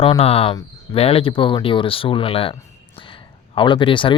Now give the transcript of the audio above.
அப்புறம் நான் வேலைக்கு போக வேண்டிய ஒரு சூழ்நிலை. அவ்வளோ பெரிய சர்வீஸ்.